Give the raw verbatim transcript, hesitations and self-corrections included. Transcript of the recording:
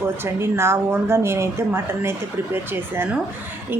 వచ్చండి. నా ఓన్గా నేనైతే మటన్ అయితే ప్రిపేర్ చేశాను.